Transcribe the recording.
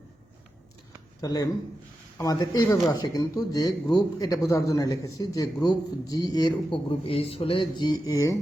তাহলে আমাদের এইভাবে আসে কিন্তু যে গ্রুপ, এটা বোঝার জন্য লিখেছি যে গ্রুপ জি এর উপগ্রুপ এইচ হলে জি এ।